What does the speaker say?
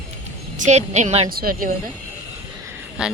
છે જ નહીં માણસો એટલી બધા.